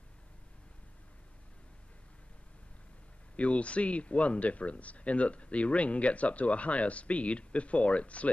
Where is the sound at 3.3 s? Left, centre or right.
Left.